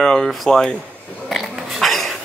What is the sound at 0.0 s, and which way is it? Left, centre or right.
Speech, centre.